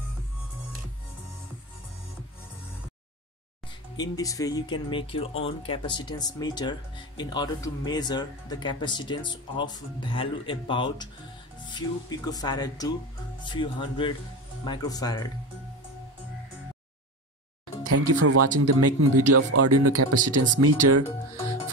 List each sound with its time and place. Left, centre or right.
3.9 s speech: centre
12.3 s speech: centre
17.8 s speech: right